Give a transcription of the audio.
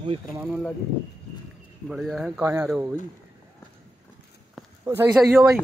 वही फरमान अल्लाह जी बढ़िया है। कहाँ आ रहे हो भाई? ओ सही सही हो भाई।